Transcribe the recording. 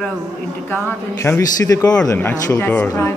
In the garden. Can we see the garden, actual garden?